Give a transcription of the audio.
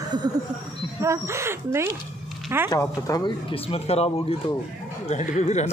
नहीं है? क्या पता भाई, किस्मत खराब होगी तो रेंट पे भी रहना।